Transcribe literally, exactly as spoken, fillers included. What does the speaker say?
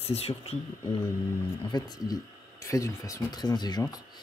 C'est surtout, euh, en fait, il est fait d'une façon très intelligente.